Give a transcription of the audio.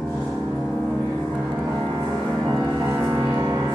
(no speech)